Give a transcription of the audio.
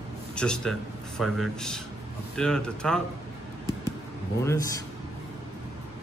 Just that 5X up there at the top. Bonus.